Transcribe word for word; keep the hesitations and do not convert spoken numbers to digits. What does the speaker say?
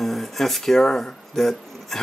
S K R that.